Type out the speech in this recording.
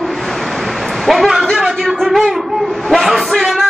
وبعثرت القبور وحصل ما.